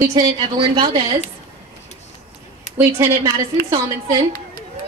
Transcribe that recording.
Lieutenant Evelyn Valdez, Lieutenant Madison Salmonson,